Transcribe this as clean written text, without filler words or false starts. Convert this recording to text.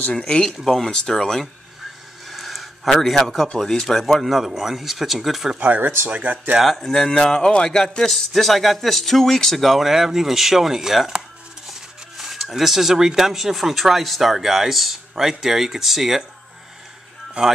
2008 Bowman Sterling. I already have a couple of these, but I bought another one. He's pitching good for the Pirates, so I got that. And then, oh, I got this. I got this 2 weeks ago, and I haven't even shown it yet. And this is a redemption from TriStar, guys. Right there, you can see it. I